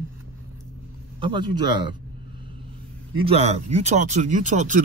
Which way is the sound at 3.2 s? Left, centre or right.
Centre.